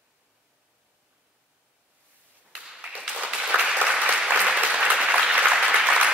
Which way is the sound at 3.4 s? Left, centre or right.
Centre.